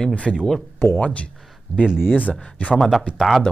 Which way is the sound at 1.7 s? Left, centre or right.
Right.